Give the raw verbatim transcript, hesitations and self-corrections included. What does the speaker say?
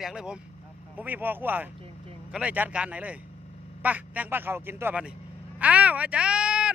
ตกเลยผม บ่มีพ่อครัว ก็เลยจัดการไหนเลย ไปแต่งป้าเขากินตัวบัดนี้อ้าวอาจารย์